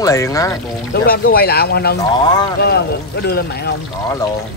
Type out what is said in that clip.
Liền á. Lúc đó anh có quay lại không anh Hưng? Có. Có đưa lên mạng không? Có luôn.